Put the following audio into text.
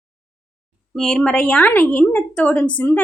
நேர்மறையான எண்ணத்தோடும்.